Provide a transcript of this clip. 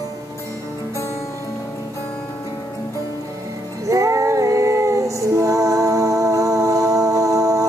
There is love.